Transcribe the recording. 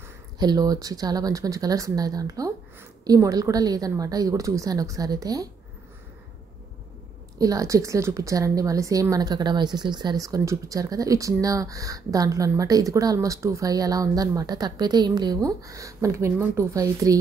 Yellow వచ్చి చాలా మంచి మంచి కలర్స్ ఉన్నాయి దాంట్లో. ఈ మోడల్ కూడా లేదనమాట, ఇది కూడా చూశాను ఒకసారి అయితే. ఇలా చెక్స్లో చూపించారండి. మళ్ళీ సేమ్ మనకు అక్కడ మైసూర్ సిల్క్ శారీస్ కొన్ని చూపించారు కదా, ఇవి చిన్న దాంట్లో అనమాట. ఇది కూడా ఆల్మోస్ట్ 25 అలా ఉందన్నమాట. తక్కువైతే ఏం లేవు మనకి, మినిమం 25 3.